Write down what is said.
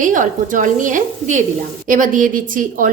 এই অল্প জল নিয়ে দিয়ে দিলাম। এবার দিয়ে দিচ্ছি অল্প।